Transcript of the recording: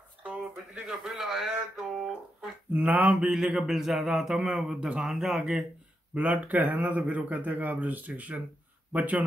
तो बिजली का बिल आया है तो कुछ ना बिजली का बिल ज़्यादा आता। मैं दिखान रहा आगे ब्लड का है ना, तो फिर वो कहते हैं कि आप रिस्ट्रिक्शन बच्चों।